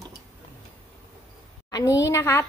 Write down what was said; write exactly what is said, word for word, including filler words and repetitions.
อันนี้นะคะ